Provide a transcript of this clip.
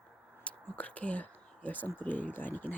뭐 그렇게 열성 부릴 일도 아니긴.